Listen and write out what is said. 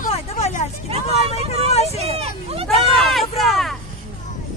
Давай, давай, лялечки, давай, мои хорошие! Давай, добра!